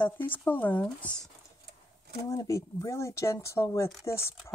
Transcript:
Out these balloons. You want to be really gentle with this part.